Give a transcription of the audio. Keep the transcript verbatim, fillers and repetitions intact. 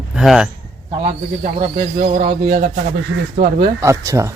হ্যাঁ। কালার দেখে যে আমরা বেচবে, ওরাও দুই হাজার টাকা বেশি বেচতে পারবে। আচ্ছা।